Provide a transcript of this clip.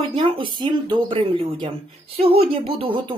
Дня усім добрим людям. Сьогодні буду готувати.